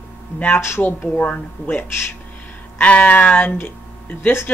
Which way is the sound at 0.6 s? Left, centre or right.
Left.